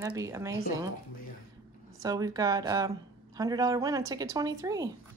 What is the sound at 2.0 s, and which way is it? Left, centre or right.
A woman's voice, centre.